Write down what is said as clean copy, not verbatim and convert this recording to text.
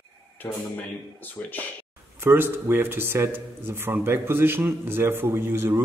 Turn the main switch. First, we have to set the front back position. Therefore, we use a